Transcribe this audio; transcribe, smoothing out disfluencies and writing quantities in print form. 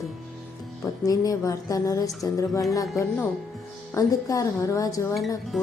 પત્નીને વાર્તા નરેશ ચંદ્રબાળના ઘરનો અંધકાર હરવા જવાના.